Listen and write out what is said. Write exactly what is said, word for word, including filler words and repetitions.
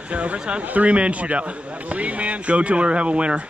Three-man shootout. Three-man Go till we have a winner.